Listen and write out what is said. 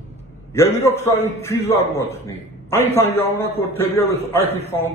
Եվ իրոք սա ինձ չի զարմացնի։ Այնքան ժամանակ, որ թերևս այս իշխանությունը